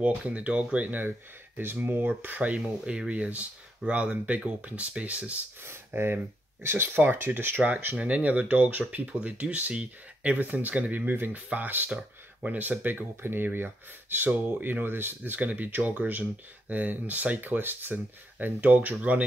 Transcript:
Walking the dog right now is more primal areas rather than big open spaces. It's just far too distraction, and any other dogs or people they do see, everything's going to be moving faster when it's a big open area. So, you know, there's going to be joggers and cyclists and dogs running.